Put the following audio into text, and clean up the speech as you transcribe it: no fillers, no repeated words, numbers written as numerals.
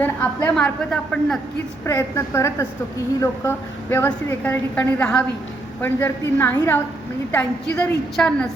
तर आपल्यामार्फत आपण नक्कीच प्रयत्न करत असतो की ही लोकं व्यवस्थित एखाद्या ठिकाणी राहावी, पण जर ती नाही म्हणजे त्यांची जर इच्छा.